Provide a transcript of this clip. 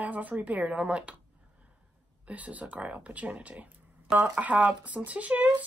I have a free period, and I'm like, this is a great opportunity. I have some tissues.